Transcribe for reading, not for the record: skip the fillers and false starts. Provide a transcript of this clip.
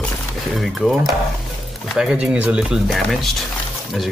Here we go. The packaging is a little damaged, as you